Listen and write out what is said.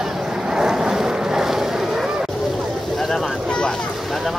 Là davanti, guarda, là davanti.